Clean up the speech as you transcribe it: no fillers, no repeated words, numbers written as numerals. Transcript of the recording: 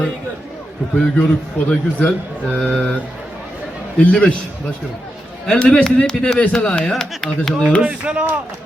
Kupayı gördük, kupa da güzel. 55 başkanım. 55 dedi, bir de Veysel Ağa'ya alkış alıyoruz.